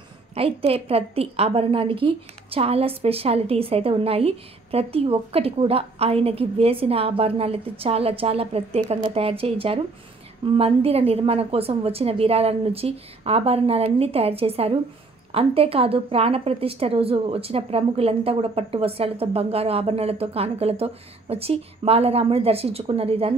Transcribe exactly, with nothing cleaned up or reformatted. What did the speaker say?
అయితే ప్రతి ఆభరణానికి చాలా స్పెషాలిటీస్ అయితే ఉన్నాయి. ప్రతి ఒక్కటి కూడా ఆయనకి వేసిన ఆభరణాలు అయితే చాలా చాలా ప్రత్యేకంగా తయారు చేయించారు. మందిర నిర్మాణం కోసం వచ్చిన విరాళాల నుంచి ఆభరణాలన్నీ తయారు చేశారు. అంతేకాదు, ప్రాణప్రతిష్ఠ రోజు వచ్చిన ప్రముఖులంతా కూడా పట్టు వస్త్రాలతో, బంగారు ఆభరణాలతో, కానుకలతో వచ్చి బాలరాముని దర్శించుకున్నారు. ఇదంతా.